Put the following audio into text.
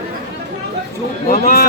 মামা।